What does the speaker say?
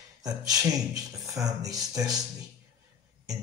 that changed the family's destiny. In